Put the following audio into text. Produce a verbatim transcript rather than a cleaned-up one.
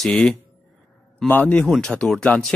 Si. Mahni hun tha tur tlan.